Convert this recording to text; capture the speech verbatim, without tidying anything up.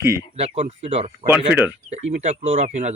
কি? এটা Confidor. Confidor. ইমিটাক্লোরাফিনা।